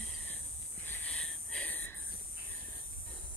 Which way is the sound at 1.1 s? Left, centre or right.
Centre.